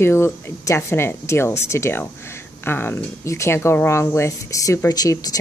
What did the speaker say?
Two definite deals to do. You can't go wrong with super cheap detergent.